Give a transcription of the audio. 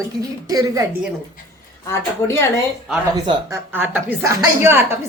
കിട്ടിയൊരു കടിയാണ്, ആട്ടപ്പൊടിയാണ്. ആട്ട പിസ. ആട്ട പിസ. അയ്യോ, ആട്ട പിസ.